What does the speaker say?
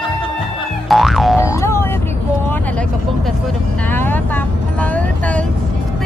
Hello everyone ឥឡូវកំពុងតែធ្វើដំណើរតាមផ្លូវទៅ។